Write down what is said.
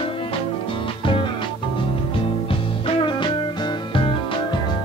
(no speech)